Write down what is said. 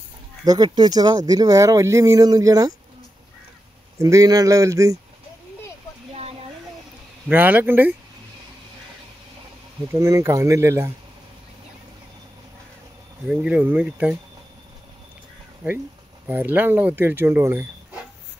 ഇതൊക്കെ ഇട്ട് വെച്ചതാ. ഇതിൽ വേറെ വലിയ മീനൊന്നും ഇല്ലടാ. എന്ത് മീനാണുള്ളത് വലുത്? ബ്രാലൊക്കെ ഉണ്ട്. ഇപ്പൊന്നും കാണുന്നില്ലല്ലോ. ഏതെങ്കിലും ഒന്ന് കിട്ടാൻ. ഐ പരലാണല്ലോ കൊത്തി വലിച്ചുകൊണ്ട് പോണേ.